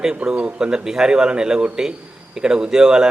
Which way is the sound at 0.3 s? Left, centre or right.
Centre.